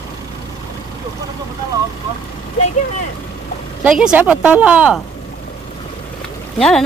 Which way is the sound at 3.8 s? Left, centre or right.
Centre.